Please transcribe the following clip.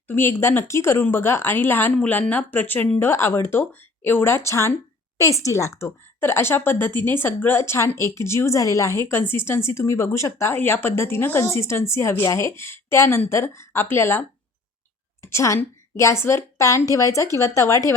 तुम्ही एकदा नक्की करून बघा आणि लहान मुलांना प्रचंड आवडतो, एवढा छान टेस्टी लागतो. तर अशा पद्धतीने सगळं छान एकजीव झालेलं आहे. कन्सिस्टन्सी तुम्ही बघू शकता, या पद्धतीनं कन्सिस्टन्सी हवी आहे. त्यानंतर आपल्याला छान गॅसवर पॅन ठेवायचा किंवा तवा ठेवायचा.